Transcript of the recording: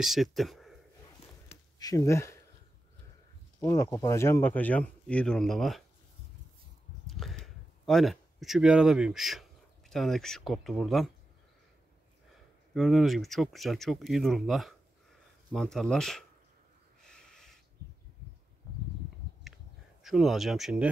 Hissettim. Şimdi bunu da koparacağım, bakacağım iyi durumda mı? Aynen. Üçü bir arada büyümüş. Bir tane de küçük koptu buradan. Gördüğünüz gibi çok güzel, çok iyi durumda mantarlar. Şunu alacağım şimdi.